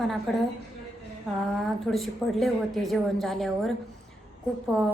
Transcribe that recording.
दुकानाकडं थोडीशी पडले होते जेवण झाल्यावर खूप.